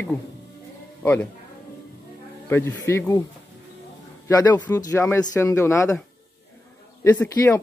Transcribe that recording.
Olha, pé de figo. Já deu fruto já, mas esse ano não deu nada. Esse aqui é um